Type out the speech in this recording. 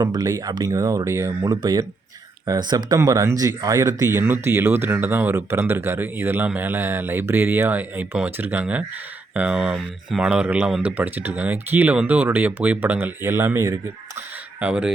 பிள்ளை அப்படிங்கிறது அவருடைய முழு பெயர். செப்டம்பர் 5, 1872 தான் அவர் பிறந்திருக்காரு. இதெல்லாம் மேலே லைப்ரரியாக இப்போ வச்சுருக்காங்க. மாணவர்கள்லாம் வந்து படிச்சுட்ருக்காங்க. கீழே வந்து அவருடைய புகைப்படங்கள் எல்லாமே இருக்குது. அவர்.